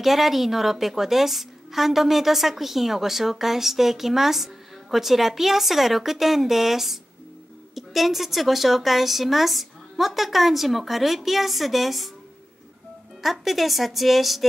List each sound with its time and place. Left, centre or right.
0.0 s a woman's voice: centre
13.2 s a woman's voice: centre